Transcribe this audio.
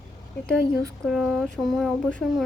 এটা ইউজ করার সময় অবশ্যই মনে